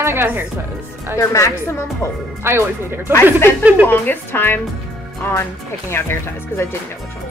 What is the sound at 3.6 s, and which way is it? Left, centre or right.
Speech, right.